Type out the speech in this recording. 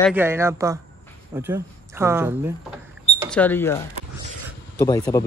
لے کے آئے نا آپاں۔ अच्छा। हाँ। चल ले। चल यार। तो भाई साहब।